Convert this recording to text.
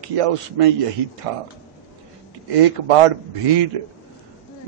किया उसमें यही था कि एक बार भीड़।